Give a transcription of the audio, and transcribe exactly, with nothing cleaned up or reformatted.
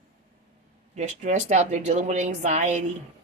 They're stressed out. They're dealing with anxiety.